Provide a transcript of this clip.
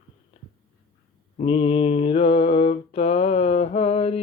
নীরব তাহারি।